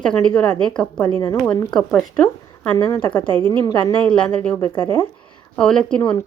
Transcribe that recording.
ತಗೊಂಡಿದ್ದವಲ್ಲ ಅದೇ ಕಪ್ಪಲ್ಲಿ ನಾನು 1 ಕಪ್ಪಷ್ಟು ಅನ್ನನ ತಗೋತಾ ಇದ್ದೀನಿ. ನಿಮ್ಗೆ ಅನ್ನ ಇಲ್ಲ ಅಂದರೆ ನೀವು ಬೇಕಾದ್ರೆ ಅವಲಕ್ಕಿನೂ 1.